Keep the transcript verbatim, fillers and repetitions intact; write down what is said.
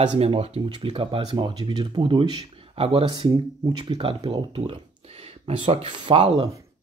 Base menor que multiplica a base maior dividido por dois, agora sim multiplicado pela altura. Mas só que fala